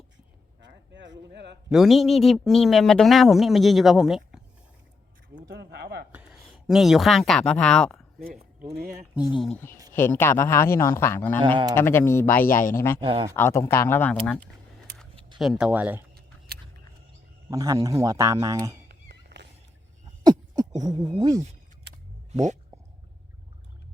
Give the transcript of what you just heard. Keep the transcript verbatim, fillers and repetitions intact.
เนี่ยรูเนี้ยเหรอ ดูนี่นี่ที่นี่มามาตรงหน้าผมนี่มายืนอยู่กับผมนี่ รูต้นมะพร้าวป่ะ นี่อยู่ข้างกาบมะพร้าว นี่รูนี้ไง นี่นี่นี่เห็นกาบมะพร้าวที่นอนขวางตรงนั้นไหม อ่า แล้วมันจะมีใบใหญ่ใช่ไหม อ่า เอาตรงกลางระหว่างตรงนั้น เห็นตัวเลย มันหันหัวตามมาไง โอ้ยโบ๊ะ